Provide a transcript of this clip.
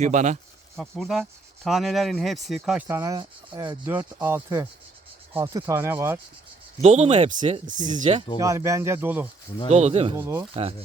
Bana. Bak burada tanelerin hepsi kaç tane? 4, 6. 6 tane var. Dolu mu hepsi sizce? Dolu. Yani bence dolu. Bunlar Dolu değil mi? Dolu. He.